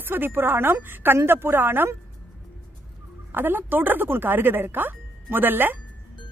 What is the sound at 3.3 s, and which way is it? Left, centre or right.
Speech, right.